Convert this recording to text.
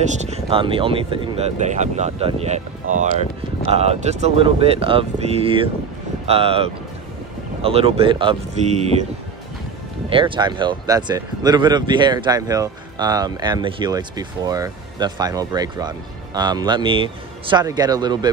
The only thing that they have not done yet are just a little bit of the airtime hill. That's it. A little bit of the airtime hill and the helix before the final brake run. Let me try to get a little bit